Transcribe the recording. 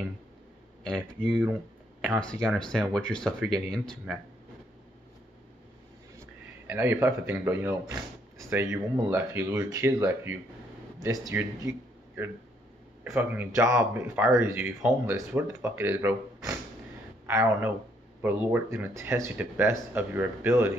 And if you don't honestly understand what yourself you're getting into, man. And now you apply for things, bro. You know, say your woman left you, your kids left you, this, your fucking job fires you, you're homeless, what the fuck it is, bro. I don't know. But Lord is going to test you the best of your ability.